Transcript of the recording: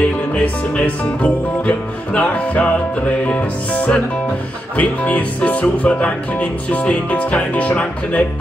Wählen, SMS, googeln nach Adressen. Wifi ist es zu verdanken, im System gibt's keine Schranken.